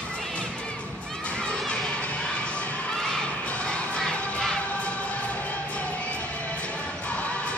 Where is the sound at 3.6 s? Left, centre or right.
Centre.